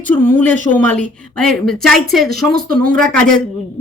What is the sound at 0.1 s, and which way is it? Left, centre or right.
Speech, centre.